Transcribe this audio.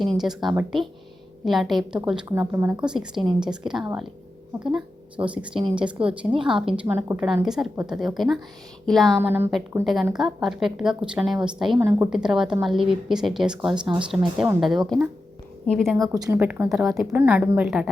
Inches కాబట్టి ఇలా టేప్తో కొలుచుకున్నప్పుడు మనకు 16 ఇంచెస్కి రావాలి. ఓకేనా? సో 16 ఇంచెస్కి వచ్చింది, హాఫ్ ఇంచ్ మనకు కుట్టడానికి సరిపోతుంది. ఓకేనా? ఇలా మనం పెట్టుకుంటే కనుక పర్ఫెక్ట్గా కుచ్చులనే వస్తాయి. మనం కుట్టిన తర్వాత మళ్ళీ విప్పి సెట్ చేసుకోవాల్సిన అవసరం అయితే ఉండదు. ఓకేనా? ఈ విధంగా కుచ్చులను పెట్టుకున్న తర్వాత ఇప్పుడు నడుం బెల్ట్.